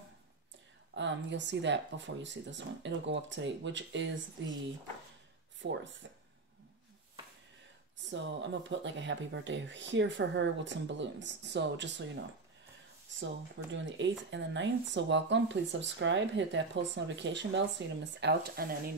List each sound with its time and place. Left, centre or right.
0.9 s speech: right
5.6 s speech: right
8.1 s speech: right
13.2 s speech: right